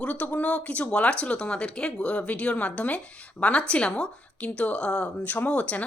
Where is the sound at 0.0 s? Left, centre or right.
Left.